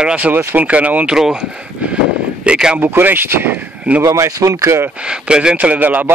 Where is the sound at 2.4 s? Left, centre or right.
Centre.